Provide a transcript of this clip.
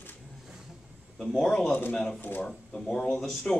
The moral of the metaphor, the moral of the story.